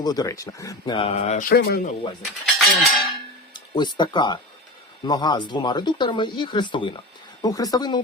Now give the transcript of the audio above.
Доречно. Що я маю на увазі? Ось така нога з двома редукторами і хрестовина. Ну, хрестовину.